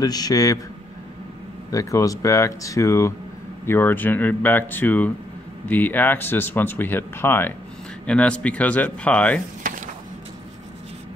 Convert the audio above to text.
Shape that goes back to the origin, or back to the axis once we hit pi. And that's because at pi,